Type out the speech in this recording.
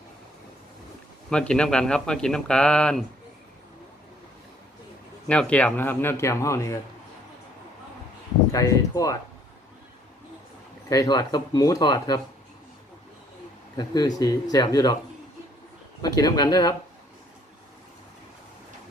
มากินนำกันครับ มากินนำกัน แนวแกล้มนะครับ แนวแกล้มเฮานี่ก็ ไก่ทอด ไก่ทอดกับหมูทอดครับ ก็คือสิแซ่บอยู่ดอก มากินนำกันเด้อครับ